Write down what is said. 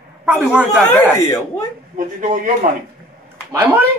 Probably weren't that bad. Idea. What? What'd you do with your money? My money?